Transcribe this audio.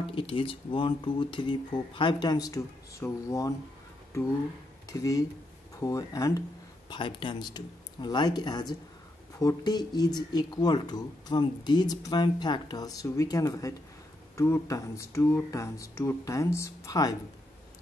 It is 1, 2, 3, 4, 5 times 2. So 1, 2, 3, 4 and 5 times 2. Like as 40 is equal to, from these prime factors, so we can write 2 times 2 times 2 times 5.